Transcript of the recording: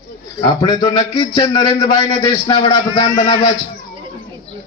આપણે તો નક્કી જ છે, નરેન્દ્રભાઈને દેશના વડાપ્રધાન બનાવવા છે.